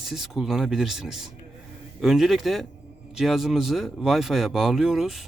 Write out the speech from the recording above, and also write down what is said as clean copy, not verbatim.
Siz kullanabilirsiniz. Öncelikle cihazımızı Wi-Fi'ye bağlıyoruz.